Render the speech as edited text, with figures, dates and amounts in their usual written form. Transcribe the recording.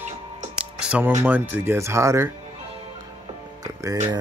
Summer months, it gets hotter. Yeah.